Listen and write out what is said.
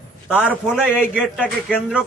তার ফলে এই গেটটাকে কেন্দ্র।